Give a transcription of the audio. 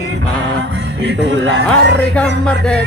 Itulah hari kemerdekaan.